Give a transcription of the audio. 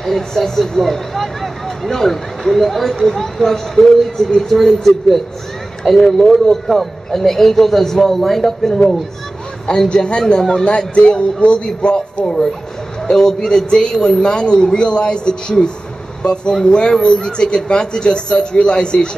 And excessive love. No, when the earth will be crushed thoroughly to be turned into bits, and your Lord will come, and the angels as well lined up in rows, and Jahannam on that day will be brought forward. It will be the day when man will realize the truth, but from where will he take advantage of such realization?